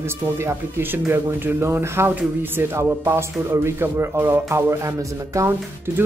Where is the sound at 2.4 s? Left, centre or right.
Right.